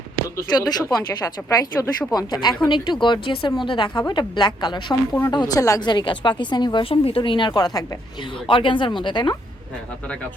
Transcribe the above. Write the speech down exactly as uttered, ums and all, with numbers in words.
চোদ্দশো পঞ্চাশ। আচ্ছা, প্রাইস চোদ্দশো পঞ্চাশ। এখন একটু গর্জিয়াসের মধ্যে দেখাবো। এটা ব্ল্যাক কালার, সম্পূর্ণটা হচ্ছে লাক্সারি কাজ, পাকিস্তানি ভার্সন, ভিতরে ইনার করা থাকবে, অর্গানজার মধ্যে, তাই না? হ্যাঁ, হাতারা কাজ।